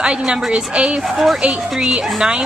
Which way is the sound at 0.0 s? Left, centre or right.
Centre.